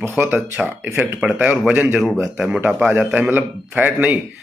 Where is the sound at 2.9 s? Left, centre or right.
Right.